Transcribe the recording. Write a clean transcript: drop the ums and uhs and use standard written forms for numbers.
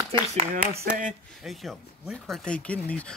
You know what I'm saying? Hey, yo, where are they getting these?